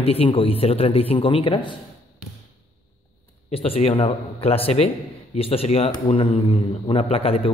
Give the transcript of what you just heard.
25 y 0,35 micras. Esto sería una clase B y esto sería una placa de